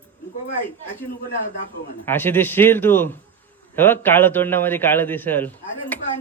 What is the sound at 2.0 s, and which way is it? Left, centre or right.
A man's voice, centre.